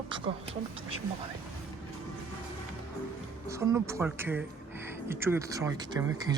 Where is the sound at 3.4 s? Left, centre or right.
Centre.